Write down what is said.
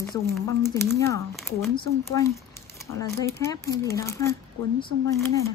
Dùng băng dính nhỏ cuốn xung quanh, hoặc là dây thép hay gì đó ha, cuốn xung quanh cái này nè.